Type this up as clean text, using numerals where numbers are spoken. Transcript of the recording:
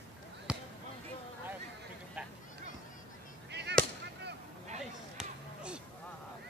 I bring it back.